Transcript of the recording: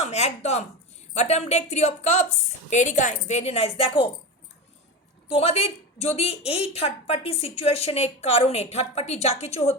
একদম। Bottom deck, Three of Cups, very nice, very nice. দেখো, তোমাদের যদি এই থার্ড পার্টি সিচুয়েশনের কারণে, থার্ড পার্টি যা কিছু।